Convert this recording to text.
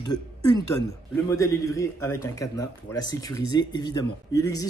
De 1 tonne. Le modèle est livré avec un cadenas pour la sécuriser évidemment. Il existe